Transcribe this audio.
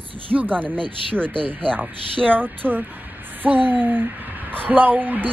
You're going to make sure they have shelter, food, clothing.